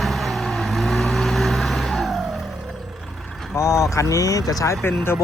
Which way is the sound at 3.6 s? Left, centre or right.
Left.